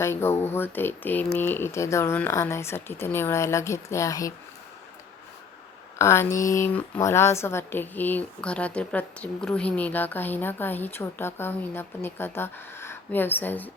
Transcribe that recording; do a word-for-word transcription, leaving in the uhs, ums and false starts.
काही गहू होते ते मी इथे दळून आणायसाठी ते निवळायला घेतले आहे. आणि मला असं वाटते की घरातील प्रत्येक गृहिणीला काही ना काही छोटा का होईना पण एखादा व्यवसाय.